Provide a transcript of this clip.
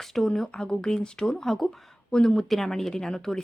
Stone ಹಾಗೂ green stone ಹಾಗೂ ಒಂದು ಮುತ್ತಿನ ಮಣಿಯಲ್ಲಿ ನಾನು.